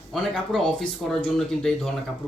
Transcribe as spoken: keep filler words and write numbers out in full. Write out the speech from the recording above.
অনেক কাপড় অফিস করার জন্য কিন্তু এই ধরনের কাপড়।